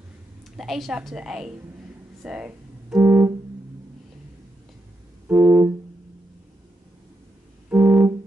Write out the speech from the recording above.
The A sharp to the A. So.